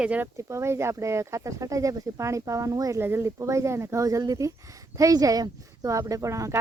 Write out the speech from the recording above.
ઝડપથી પવાઈ જાય, આપણે ખાતર છટાઈ જાય, પછી પાણી પાવાનું હોય એટલે જલ્દી પવાઈ જાય અને ઘઉં જલ્દીથી થઈ જાય એમ. તો આપણે પણ.